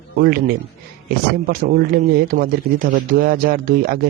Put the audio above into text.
Old name. এই same person old name নিয়ে তোমাদেরকে দিতে হবে 2002 আগের।